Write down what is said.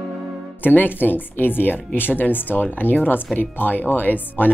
To make things easier, you should install a new Raspberry Pi OS on